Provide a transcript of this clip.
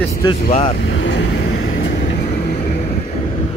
Is te zwaar.